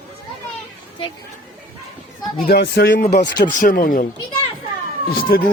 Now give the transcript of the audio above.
Tek. Bir daha sayayım mı, başka bir şey mi oynayalım? Bir daha say. İstediğiniz.